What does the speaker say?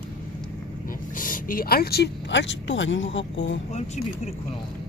이게 알집도 아닌 것 같고. 알집이 그렇구나.